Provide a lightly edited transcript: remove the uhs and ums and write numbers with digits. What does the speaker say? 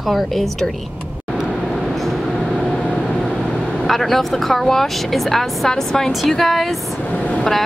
Car is dirty. I don't know if the car wash is as satisfying to you guys, but I